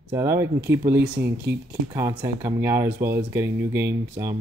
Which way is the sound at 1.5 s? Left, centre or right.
Right.